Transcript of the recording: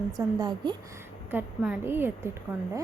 ಸಣ್ಣದಾಗಿ ಕಟ್ ಮಾಡಿ ಎತ್ತಿಟ್ಕೊಂಡೆ.